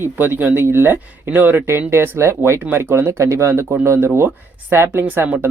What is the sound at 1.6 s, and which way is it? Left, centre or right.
Speech, right.